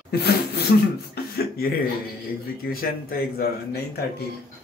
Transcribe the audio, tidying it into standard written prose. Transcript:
ये एग्जीक्यूशन तो एक नहीं था ठीक।